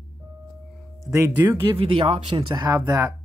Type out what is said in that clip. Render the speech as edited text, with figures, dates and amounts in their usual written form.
They do give you the option to have that